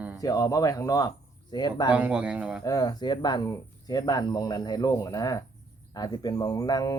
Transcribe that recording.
สิออกมาไว้ข้างนอกสิเฮ็ดบ้าน กล้องพวกหยังนะวะ เออสิเฮ็ดบ้านหมองนั้นให้โล่งอะนะอาจจะเป็นหมองนั่ง